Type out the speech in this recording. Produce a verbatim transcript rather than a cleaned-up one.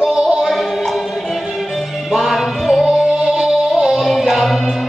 萬般人。